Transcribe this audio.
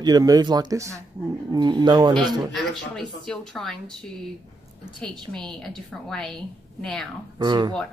You to move like this? No. No one has taught. And actually still trying to teach me a different way now to what